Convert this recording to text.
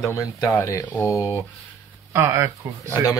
Aumentare o Ah, ecco, ad sì.